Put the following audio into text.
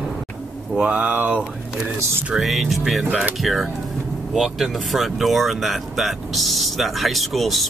Wow, it is strange being back here. Walked in the front door and that high school.